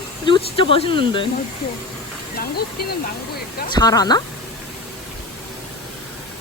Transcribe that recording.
이거 진짜 맛있는데. 망고스틴은 망고일까? 잘하나?